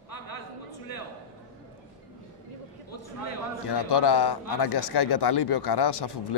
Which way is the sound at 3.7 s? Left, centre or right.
Left.